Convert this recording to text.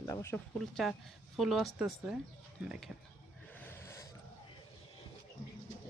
অবশ্য ফুলও আসতেছে, দেখেন।